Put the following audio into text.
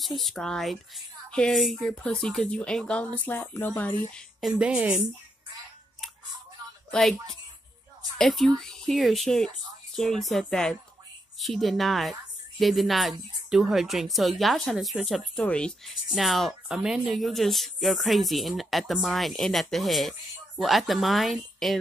Subscribe, hair your pussy, because you ain't gonna slap nobody. And then, like, if you hear Sherry said that they did not do her drink. So y'all trying to switch up stories. Now, Amanda, you're crazy and at the mind and at the head. Well, at the mind and